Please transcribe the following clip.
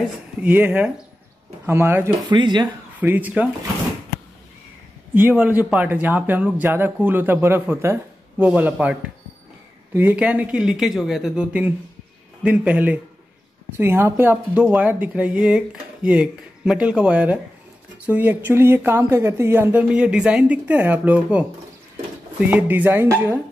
ये है हमारा जो फ्रिज है, फ्रिज का ये वाला जो पार्ट है जहाँ पे हम लोग ज़्यादा कूल होता है, बर्फ़ होता है, वो वाला पार्ट। तो ये क्या है ना कि लीकेज हो गया था 2-3 दिन पहले। सो यहाँ पे आप दो वायर दिख रहा है, ये एक, ये एक मेटल का वायर है। सो ये एक्चुअली ये काम क्या करते हैं, ये अंदर में ये डिज़ाइन दिखता है आप लोगों को, तो ये डिज़ाइन जो है।